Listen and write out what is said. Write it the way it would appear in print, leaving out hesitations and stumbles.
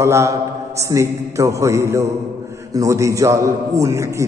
ললাট স্নিগ্ধ হইল, নদী জল উল্কি।